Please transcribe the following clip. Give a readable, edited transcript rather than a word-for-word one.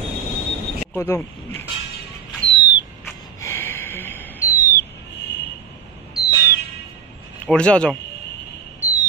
को तो उठ जाओ जाओ।